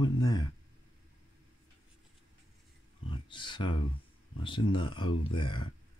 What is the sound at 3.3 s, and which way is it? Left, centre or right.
Speech, centre.